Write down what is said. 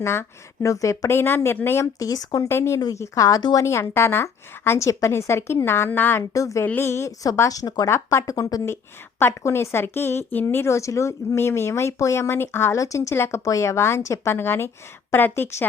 నువ్వెప్పుడైనా నిర్ణయం తీసుకుంటే నేను కాదు అని అంటానా అని చెప్పనేసరికి నాన్న అంటూ వెళ్ళి సుభాష్ను కూడా పట్టుకుంటుంది. పట్టుకునేసరికి ఇన్ని రోజులు మేమేమైపోయామని ఆలోచించలేకపోయావా అని చెప్పాను. కానీ ప్రతీక్ష.